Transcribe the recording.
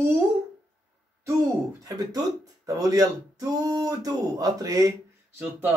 تو. بتحب التوت؟ طب قول يلا تو تو، قطر إيه؟ شطار.